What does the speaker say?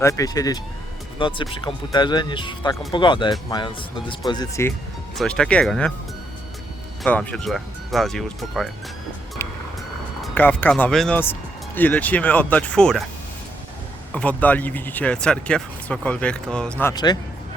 Lepiej siedzieć w nocy przy komputerze niż w taką pogodę, mając do dyspozycji coś takiego, nie? Co tam się drze? Zaraz ich uspokoję. Kawka na wynos i lecimy oddać furę. W oddali widzicie cerkiew, cokolwiek to znaczy.